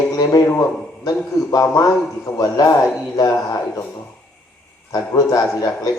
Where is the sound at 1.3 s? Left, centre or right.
Left.